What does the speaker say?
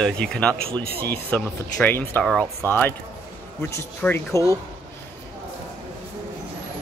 You can actually see some of the trains that are outside, which is pretty cool.